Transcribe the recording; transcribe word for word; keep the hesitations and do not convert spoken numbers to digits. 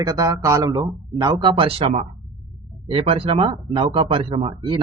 నాగరికత కాలంలో నౌకా పరిశ్రమ, ఏ పరిశ్రమ? నౌకా పరిశ్రమ. ఈ.